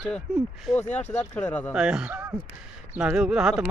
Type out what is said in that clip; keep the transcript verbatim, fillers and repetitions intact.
او سی اٹھ دس کھڑے رہا۔ نہ ہاتھ۔